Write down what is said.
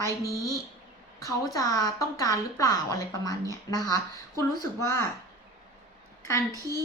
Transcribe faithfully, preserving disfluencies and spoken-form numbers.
ไปนี้ เขาจะต้องการหรือเปล่าอะไรประมาณเนี้ยนะคะ คุณรู้สึกว่าการที่